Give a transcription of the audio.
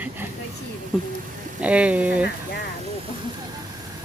เคยฉี่ เออ หญ้าลูก